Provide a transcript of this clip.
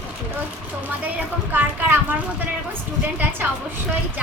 তো তোমাদের এরকম কার কার আমার মতন এরকম স্টুডেন্ট আছে অবশ্যই।